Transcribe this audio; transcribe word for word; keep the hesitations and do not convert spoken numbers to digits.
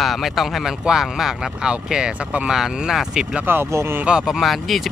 ไม่ต้องให้มันกว้างมากนะครับเอาแค่สักประมาณหน้าสิบแล้วก็วงก็ประมาณยี่สิบ